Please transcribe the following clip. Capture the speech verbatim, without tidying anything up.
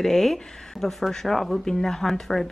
Today, but for sure I will be in the hunt for a.